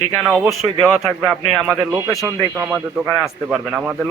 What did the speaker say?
ঠিকানা অবশ্যই দেওয়া থাকবে, আপনি আমাদের লোকেশন দেখে আমাদের দোকানে আসতে পারবেন। আমাদের।